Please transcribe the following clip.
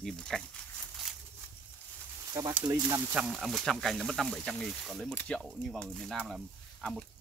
Nghìn một cành. Các bác cứ lấy 500, 100 cành là mất 500-700 nghìn, còn lấy 1 triệu như vào người miền Nam là.